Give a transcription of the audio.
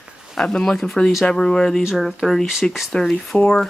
I've been looking for these everywhere. These are 36, 34.